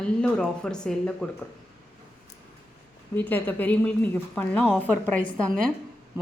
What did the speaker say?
நல்ல ஒரு ஆஃபர் சேலில் கொடுக்குறோம். வீட்டில் இருக்க பெரியவங்களுக்கு நீங்கள் கிஃப்ட் பண்ணலாம். ஆஃபர் ப்ரைஸ் தாங்க.